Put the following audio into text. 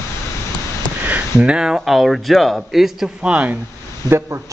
Now our job is to find the